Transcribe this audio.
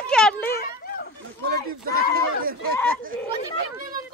Candy.